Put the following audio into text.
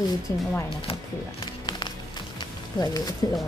ทิ้งเอาไว้นะคะเผื่อเยอะลง